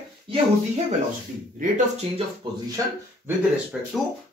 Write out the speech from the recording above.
ये होती है velocity, rate of change of position with respect to।